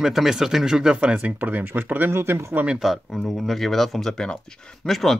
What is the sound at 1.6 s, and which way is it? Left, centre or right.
Speech, right.